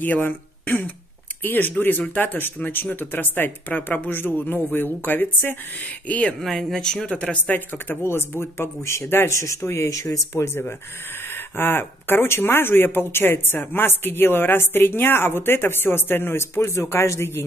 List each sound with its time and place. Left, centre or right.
0.0 s speech: left
6.4 s speech: centre; by 17.4 s left